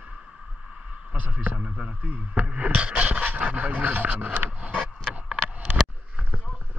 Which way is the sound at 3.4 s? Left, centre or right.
Right.